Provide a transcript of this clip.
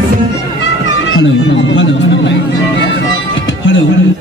Hello, hello, hello.